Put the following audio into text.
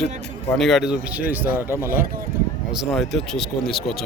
పని గాడి చూపించి ఇస్తారట. మళ్ళీ అవసరం అయితే చూసుకొని తీసుకోవచ్చు.